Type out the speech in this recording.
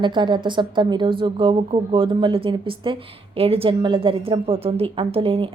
కనుక రథసప్తమి రోజు గోవుకు గోధుమలు తినిపిస్తే 7 జన్మల దరిద్రం పోతుంది. అంతులేని.